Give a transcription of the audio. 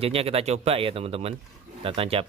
Selanjutnya kita coba ya teman-teman, kita tancap.